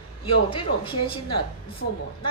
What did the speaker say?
有这种偏心的父母，那。